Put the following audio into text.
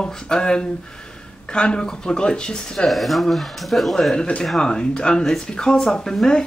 Kind of a couple of glitches today, and I'm a bit late and a bit behind, and it's because I've been